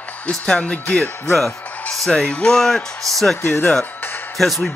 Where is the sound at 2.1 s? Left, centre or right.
Centre.